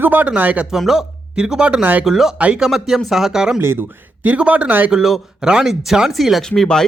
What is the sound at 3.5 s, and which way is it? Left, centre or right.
Speech, right.